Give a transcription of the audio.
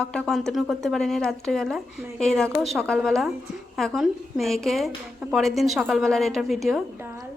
ব্লগটা কন্টিনিউ করতে পারিনি রাত্রিবেলা। এই দেখো সকালবেলা এখন মেয়েকে, পরের দিন সকালবেলার এটা ভিডিও।